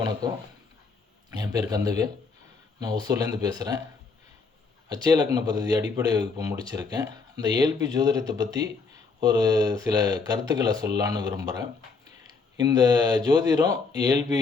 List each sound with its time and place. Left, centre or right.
0.2 s speech: centre
4.9 s speech: centre